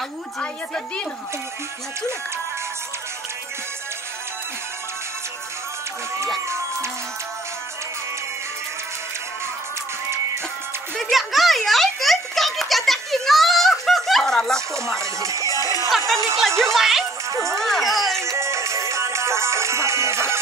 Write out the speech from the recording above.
उ जे ये त दिन नाचू ना। दीदिया गई आई काकी के देखी ना। छोरा लातो मारे है। कत निक लगे माई। बाप रे बाप।